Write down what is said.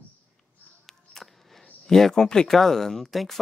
E é complicado, né? Não tem que